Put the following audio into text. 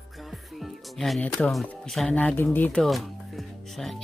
Yan, ito. Umpisa natin dito sa